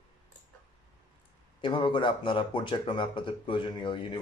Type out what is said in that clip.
এভাবে করে আপনারা পর্যায়ক্রমে আপনাদের প্রয়োজনীয়।